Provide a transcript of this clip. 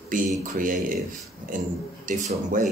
Be creative in different ways.